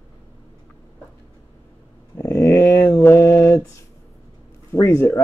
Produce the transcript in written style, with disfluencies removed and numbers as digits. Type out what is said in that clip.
And let's freeze it right.